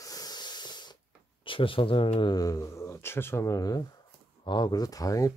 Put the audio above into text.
최선을. 아, 그래도 다행히.